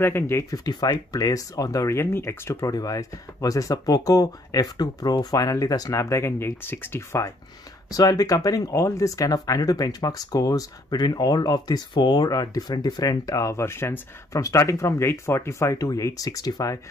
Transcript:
Snapdragon 855 Plus on the Realme X2 Pro device versus the Poco F2 Pro, finally the Snapdragon 865. So I'll be comparing all this kind of AnTuTu benchmark scores between all of these four different versions, from starting from 845 to 865.